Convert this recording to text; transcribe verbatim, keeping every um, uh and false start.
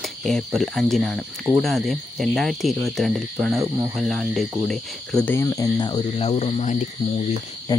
April അഞ്ചിനാണ്. കൂടാതെ രണ്ടായിരത്തി ഇരുപത്തിരണ്ടിൽ പ്രണവ് മോഹൻലാലിന്റെ കൂടെ ഹൃദയം എന്ന ഒരു love romantic movie.